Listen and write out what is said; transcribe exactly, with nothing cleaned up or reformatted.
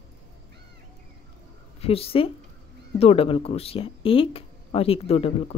फिर से दो डबल क्रोशिया, एक और एक दो डबल क्रोशिया।